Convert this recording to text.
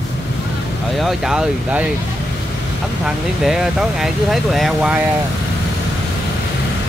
Trời ơi trời, đây thánh thần thiên địa, tối ngày cứ thấy tôi đè hoài à.